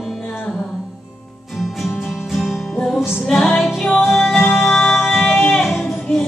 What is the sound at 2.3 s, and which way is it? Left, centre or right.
Music, centre.